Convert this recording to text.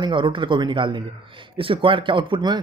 देंगे और रोटर को भी निकाल देंगे। इसके कॉइल के आउटपुट में।